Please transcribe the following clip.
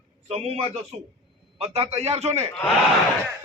સમૂહમાં જશું. બધા તૈયાર છો ને?